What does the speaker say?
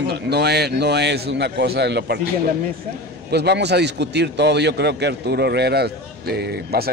No es una cosa en lo particular. ¿Sigue en la mesa? Pues vamos a discutir todo. Yo creo que Arturo Herrera va a salir.